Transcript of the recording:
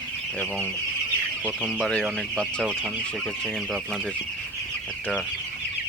এবং প্রথমবারে অনেক বাচ্চা ওঠান, সেক্ষেত্রে কিন্তু আপনাদের একটা